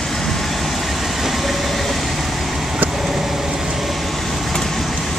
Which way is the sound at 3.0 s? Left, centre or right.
Centre.